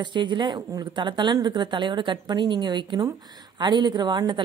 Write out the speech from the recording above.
ஸ்டேஜில் உங்களுக்கு தலை தலைன்னு இருக்கிற தலையோட கட் பண்ணி நீங்கள் வைக்கணும். அடியில் இருக்கிற வாடின.